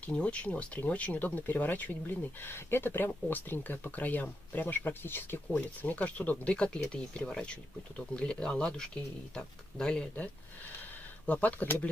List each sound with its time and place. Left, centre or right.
0.0 s speech: centre
11.2 s speech: centre